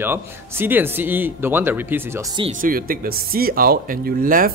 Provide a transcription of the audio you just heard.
CD and CE, the one that repeats is your C. So you take the C out and you left